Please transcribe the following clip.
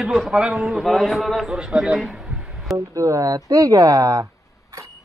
Bu, kepala lurus, kepalanya lurus, lurus badan. 2, 3.